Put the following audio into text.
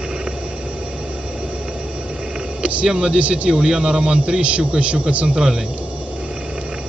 7 на 10, Ульяна Роман 3, Щука, Щука Центральный.